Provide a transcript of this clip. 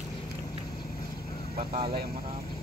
Batala yung marami.